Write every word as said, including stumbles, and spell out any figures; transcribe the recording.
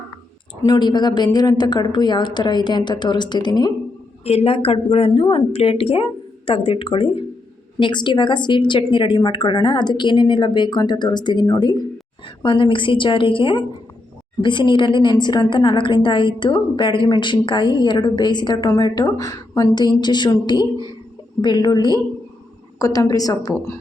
ನೋಡಿ, ಇವಾಗ ಬೆಂದಿರೋಂಥ ಕಡುಬು ಯಾವ ಥರ ಇದೆ ಅಂತ ತೋರಿಸ್ತಿದ್ದೀನಿ. ಎಲ್ಲ ಕಡುಬುಗಳನ್ನು ಒಂದು ಪ್ಲೇಟ್ಗೆ ತೆಗೆದಿಟ್ಕೊಳ್ಳಿ. ನೆಕ್ಸ್ಟ್ ಇವಾಗ ಸ್ವೀಟ್ ಚಟ್ನಿ ರೆಡಿ ಮಾಡ್ಕೊಳ್ಳೋಣ. ಅದಕ್ಕೆ ಏನೇನೆಲ್ಲ ಬೇಕು ಅಂತ ತೋರಿಸ್ತಿದ್ದೀನಿ ನೋಡಿ. ಒಂದು ಮಿಕ್ಸಿ ಜಾರಿಗೆ ಬಿಸಿ ನೀರಲ್ಲಿ ನೆನೆಸಿರುವಂಥ ನಾಲ್ಕರಿಂದ ಐದು ಬ್ಯಾಡಗಿ ಮೆಣಸಿನ್ಕಾಯಿ, ಎರಡು ಬೇಯಿಸಿದ ಟೊಮೆಟೊ, ಒಂದು ಇಂಚು ಶುಂಠಿ, ಬೆಳ್ಳುಳ್ಳಿ, ಕೊತ್ತಂಬರಿ ಸೊಪ್ಪು.